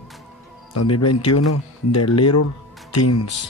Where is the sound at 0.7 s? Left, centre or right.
Left.